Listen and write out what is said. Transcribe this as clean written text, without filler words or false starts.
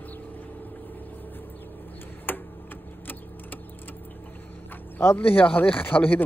Adli hi akhadi khalo hi.